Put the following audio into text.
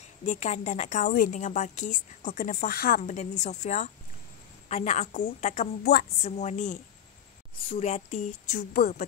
Dia kan dah nak kahwin dengan Balkis. Kau kena faham benda ni, Sofia. Anak aku takkan buat semua ni. Suryati cuba.